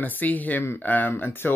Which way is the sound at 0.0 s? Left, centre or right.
Left.